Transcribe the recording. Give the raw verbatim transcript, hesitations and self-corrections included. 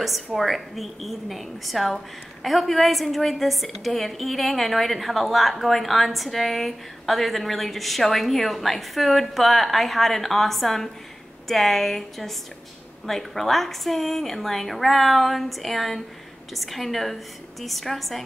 For the evening. So I hope you guys enjoyed this day of eating. I know I didn't have a lot going on today other than really just showing you my food, but I had an awesome day just like relaxing and laying around and just kind of de-stressing.